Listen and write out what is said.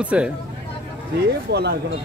বলছে? বলার কোনো।